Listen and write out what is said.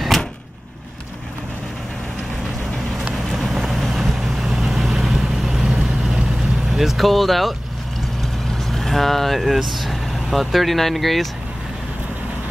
It is cold out. It is about 39 degrees.